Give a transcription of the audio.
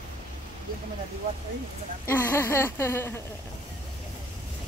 Hindi ko man naliwat oy. Hindi man ako.